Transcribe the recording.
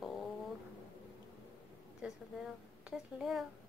Oh, just a little, just a little.